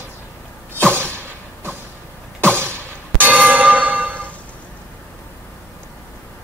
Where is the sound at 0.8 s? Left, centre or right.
Centre.